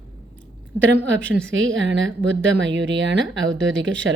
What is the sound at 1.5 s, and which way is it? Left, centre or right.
A woman's voice, right.